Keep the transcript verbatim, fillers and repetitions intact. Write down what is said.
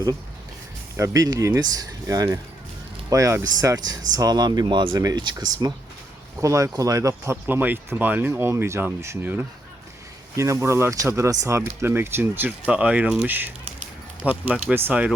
Ya bildiğiniz yani bayağı bir sert, sağlam bir malzeme iç kısmı. Kolay kolay da patlama ihtimalinin olmayacağını düşünüyorum. Yine buralar çadıra sabitlemek için cırtla ayrılmış, patlak vesaire.